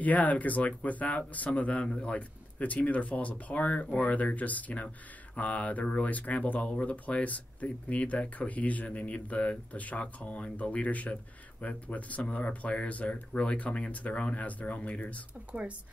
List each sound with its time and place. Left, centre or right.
0.0 s speech: left
15.5 s speech: right